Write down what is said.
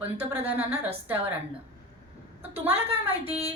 पंतप्रधानांना रस्त्यावर आणलं. तुम्हाला काय माहिती?